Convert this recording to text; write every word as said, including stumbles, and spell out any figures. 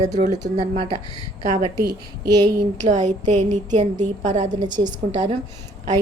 పారద్రోలుతుందన్నమాట. కాబట్టి ఏ ఇంట్లో అయితే నిత్యం దీపారాధన చేసుకుంటారో ఆ.